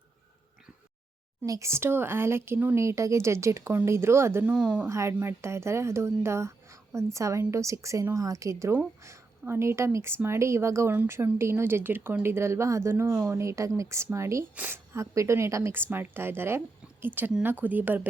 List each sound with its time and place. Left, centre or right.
1.5 s speech: right
4.4 s speech: centre
4.9 s speech: right
14.5 s speech: right
14.9 s speech: right